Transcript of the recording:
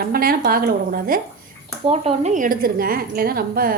ரொம்ப நேரம் பாகில் விடக்கூடாது. போட்டோடனே எடுத்துருங்க, இல்லைன்னா ரொம்ப.